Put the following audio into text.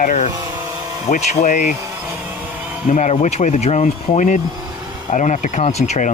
Matter which way the drone's pointed, I don't have to concentrate on.